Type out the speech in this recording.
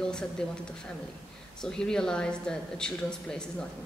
All said they wanted a family. So he realized that a children's place is not in